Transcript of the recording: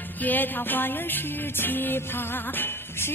月桃花园17趴。